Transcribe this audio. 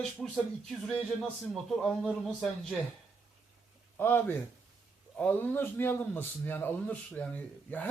Pulsar 200 RC nasıl bir motor, alınır mı sence? Abi alınır, niye alınmasın? Yani alınır yani ya.